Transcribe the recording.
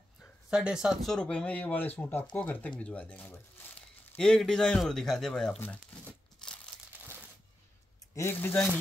750 रुपये में ये वाले सूट आपको घर तक भिजवा देंगे भाई। एक डिजाइन और दिखा दे भाई आपने, एक डिजाइन।